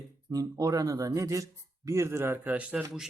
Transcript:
Oranı da nedir? 1'dir arkadaşlar. Bu